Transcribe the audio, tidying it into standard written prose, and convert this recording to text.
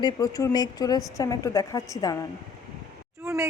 প্রচুর মেঘ চলে এসছে, আমি একটু দেখাচ্ছি, দাঁড়ান। প্রচুর মেঘ।